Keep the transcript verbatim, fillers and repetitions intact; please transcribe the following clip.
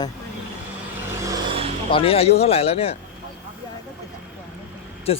ตอนนี้อายุเท่าไหร่แล้วเนี่ย ยายก็เจ็ดสิบกว่าแล้ว เจ็ด